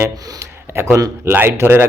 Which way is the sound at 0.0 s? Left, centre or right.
Right.